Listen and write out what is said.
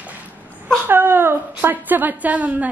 ഓ, പച്ച പച്ച നന്നായി.